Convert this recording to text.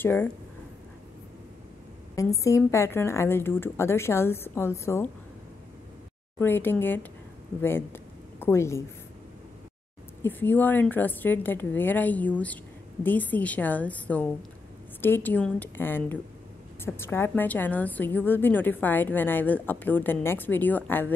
And same pattern I will do to other shells also, creating it with gold leaf. If you are interested that where I used these seashells, so stay tuned and subscribe my channel so you will be notified when I will upload the next video. I will.